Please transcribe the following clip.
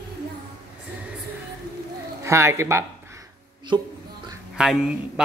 Hai cái bát súp 2.